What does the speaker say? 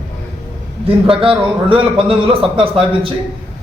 దీని ప్రకారం 2019లో సబ్కా స్థాపించి.